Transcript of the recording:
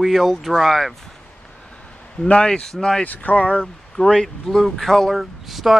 Wheel drive. Nice, nice car. Great blue color. Style.